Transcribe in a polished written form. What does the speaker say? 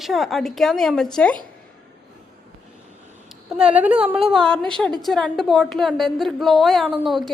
അടിക്കാമെന്ന് ഞാൻ വെച്ചേ. അപ്പം നിലവിൽ നമ്മൾ വാർണിഷ് അടിച്ച 2 ബോട്ടിൽ കണ്ട് എന്തൊരു ഗ്ലോ ആണെന്ന് നോക്കി.